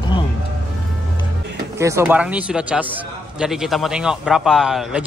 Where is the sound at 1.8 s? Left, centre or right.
Centre.